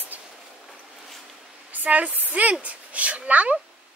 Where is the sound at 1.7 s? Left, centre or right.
Right.